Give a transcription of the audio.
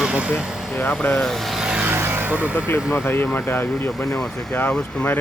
પંપે, કે આપણે ખોટું તકલીફ ન થાય એ માટે આ વીડિયો બનાવ્યો છે કે આ વસ્તુ મારે.